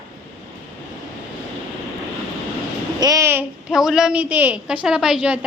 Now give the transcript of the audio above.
ए, ठेवलं मी ते, कशाला पाहिजे आता?